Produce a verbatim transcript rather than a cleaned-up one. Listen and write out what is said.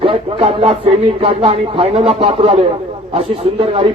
गट काढला, सेमी काढला आणि फायनलला पात्र झाले. अशी सुंदर गाडी.